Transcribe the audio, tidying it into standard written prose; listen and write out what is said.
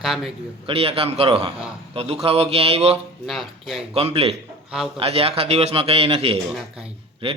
કામે ગયો. કડિયા કામ કરો? હા. હા. તો દુખાવો ક્યાં આવ્યો? ના, ક્યાંય નહીં. કમ્પ્લીટ? હાવ. આજે આખા દિવસમાં કંઈ નથી આવ્યો? ના, કાંઈ નહીં. રેડી.